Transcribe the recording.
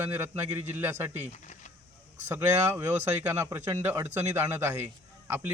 आणि रत्नागिरी जिल्ह्यासाठी सगळ्या व्यावसायिकांना प्रचंड अडचणीत आणत आहे. आपली.